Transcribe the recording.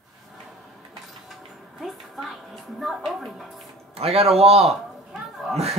This fight is not over yet. I got a wall.